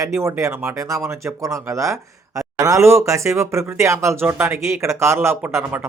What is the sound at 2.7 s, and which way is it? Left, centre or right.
Speech, right.